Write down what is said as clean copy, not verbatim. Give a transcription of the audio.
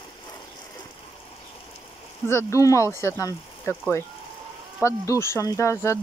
Задумался там такой. Под душем, да, задумался.